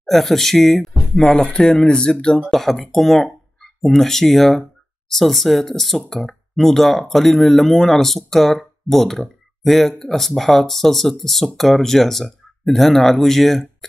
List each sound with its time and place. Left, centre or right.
0.0 s speech: centre
2.5 s speech: centre